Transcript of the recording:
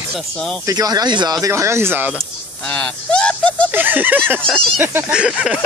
Tem que largar a risada, tem que largar a risada. Ah.